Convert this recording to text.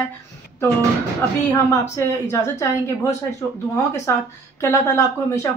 तो अभी हम आपसे इजाज़त चाहेंगे बहुत सारी दुआओं के साथ कि अल्लाह ताला आपको हमेशा।